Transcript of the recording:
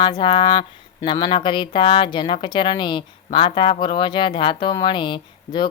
माझा. नमन करिता जनक चरणी, माता पूर्वज ध्यातो मणी. जो.